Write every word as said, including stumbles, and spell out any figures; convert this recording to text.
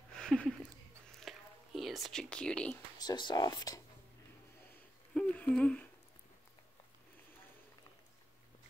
He is such a cutie. So soft. Mm-hmm.